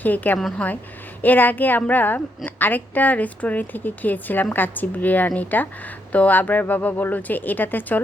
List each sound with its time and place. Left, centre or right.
0.0 s a woman's voice: left